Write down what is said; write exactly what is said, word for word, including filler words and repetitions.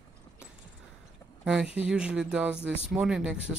Uh, he usually does this morning exercise.